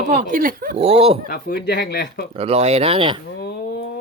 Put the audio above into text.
พ่อกินเลย โอ้ ตาฟื้นแย่งแล้ว อร่อยนะเนี่ย โอ้